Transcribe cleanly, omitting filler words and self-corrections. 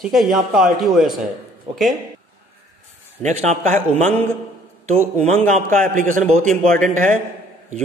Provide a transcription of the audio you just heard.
ठीक है, ये आपका RTOS है। ओके, नेक्स्ट आपका है उमंग। तो उमंग आपका एप्लीकेशन बहुत ही इंपॉर्टेंट है।